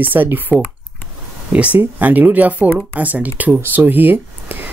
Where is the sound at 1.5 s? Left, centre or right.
Right.